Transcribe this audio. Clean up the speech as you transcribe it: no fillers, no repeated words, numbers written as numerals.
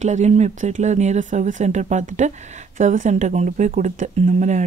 Realme வெப்சைட்டில் nearest service centre பார்த்துட்டு service centre கொண்டு போய் கொடுத்து இந்த மாதிரி.